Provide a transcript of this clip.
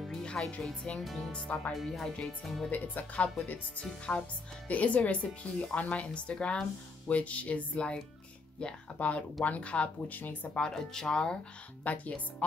Rehydrating. You need to start by rehydrating, whether it's a cup, whether it's 2 cups. There is a recipe on my Instagram, which is like, yeah, about 1 cup, which makes about a jar. But yes,